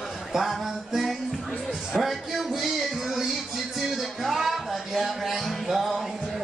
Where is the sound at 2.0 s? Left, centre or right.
Centre.